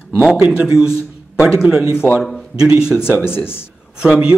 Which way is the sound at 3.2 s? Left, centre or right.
Left.